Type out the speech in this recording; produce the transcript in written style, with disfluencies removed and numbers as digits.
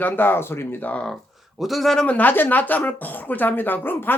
잔다 소리입니다. 어떤 사람은 낮에 낮잠을 콜콜 잡니다. 그럼 밤.